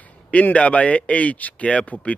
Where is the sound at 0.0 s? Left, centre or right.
Left.